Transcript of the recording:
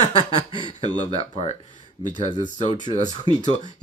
I love that part because it's so true. That's what he told.